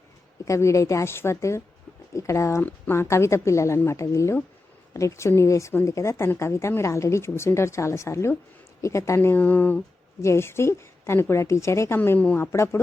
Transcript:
ఇక వీడైతే అశ్వత్, ఇక్కడ మా కవిత పిల్లలు అనమాట వీళ్ళు. రెడ్ చున్నీ వేసుకుంది కదా తను కవిత, మీరు ఆల్రెడీ చూసింటారు చాలాసార్లు. ఇక తను జయశ్రీ, తను కూడా టీచరే. ఇక మేము అప్పుడప్పుడు.